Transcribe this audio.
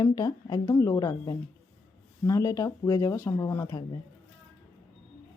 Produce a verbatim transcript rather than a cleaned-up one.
ফ্লেমটা একদম লো রাখবেন, নাহলে এটা পুড়ে যাওয়ার সম্ভাবনা থাকবে।